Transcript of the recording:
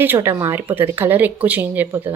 చోట మారిపోతుంది, కలర్ ఎక్కువ చేంజ్ అయిపోతుంది.